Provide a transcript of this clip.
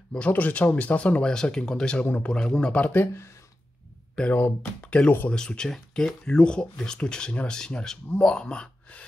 Vosotros echad un vistazo, no vaya a ser que encontréis alguno por alguna parte. Pero qué lujo de estuche, qué lujo de estuche, señoras y señores. ¡Mama!